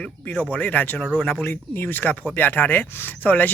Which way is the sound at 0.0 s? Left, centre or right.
Left.